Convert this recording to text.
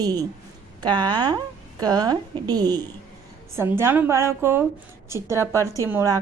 કાકડી. સમજાણું બાળકો? ચિત્ર પરથી મૂળા.